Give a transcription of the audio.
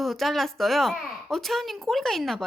잘랐어요? 네. 채원님 꼬리가 있나 봐요.